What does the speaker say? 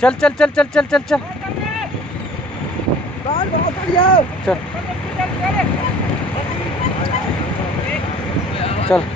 चल चल चल चल चल चल चल चल चल।